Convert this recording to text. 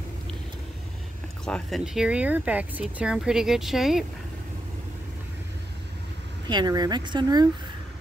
A cloth interior, back seats are in pretty good shape. Panoramic sunroof.